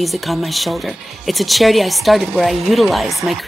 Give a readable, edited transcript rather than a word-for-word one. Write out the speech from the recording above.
Music on My Shoulder. It's a charity I started where I utilize my